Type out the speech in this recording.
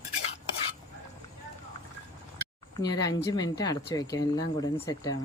ഇനി ഒരു 5 മിനിറ്റ് അടച്ചു വയ്ക്കാം, എല്ലാം കൂടെ ഒന്ന് സെറ്റാവാൻ.